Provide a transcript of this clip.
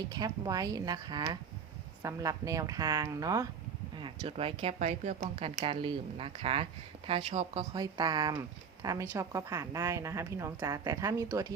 แคปไว้นะคะ สำหรับแนวทางเนาะ จดไว้แคปไว้เพื่อป้องกันการลืมนะคะ ถ้าชอบก็ค่อยตาม ถ้าไม่ชอบก็ผ่านได้นะคะ พี่น้องจ๋าแต่ถ้ามีตัวที่